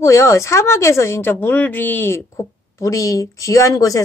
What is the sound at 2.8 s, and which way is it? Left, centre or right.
Speech, left.